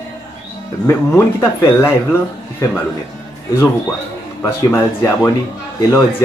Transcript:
Men moun ki t ap fè live lan, li fè m malonèt. Rezon poukwa? Paske m al di abòne, e lè w di.